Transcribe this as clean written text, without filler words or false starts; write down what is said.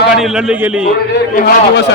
ठिकाणी लढली गेली, तो हा दिवस.